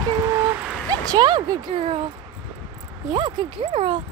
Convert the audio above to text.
Girl. Good job, good girl. Yeah, good girl.